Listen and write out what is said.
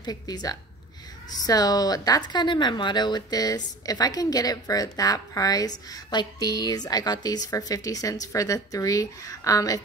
Pick these up. So that's kind of my motto with this. If I can get it for that price, like these, I got these for 50 cents for the three. If